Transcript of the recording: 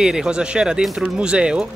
Cosa c'era dentro il museo.